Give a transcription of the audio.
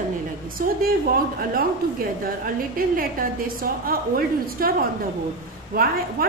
चलने लगी। So they walked along together. A little later they saw a old rooster on the road. What